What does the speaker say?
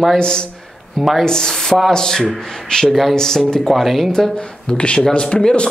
Mais fácil chegar em 140 do que chegar nos primeiros.